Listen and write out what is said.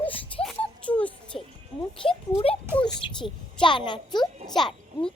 চুষছে তো চুষছে, মুখে পুড়ে পুষছে, চানাচুর চাটনি।